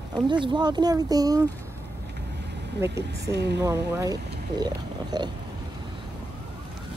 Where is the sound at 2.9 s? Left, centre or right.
Right.